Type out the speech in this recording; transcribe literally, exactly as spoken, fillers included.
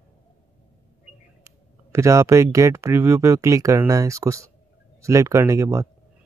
फिर यहाँ पे गेट प्रीव्यू पे क्लिक करना है इसको सिलेक्ट करने के बाद।